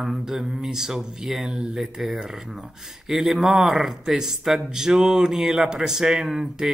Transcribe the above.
E mi sovvien l'eterno, e le morte stagioni e la presente.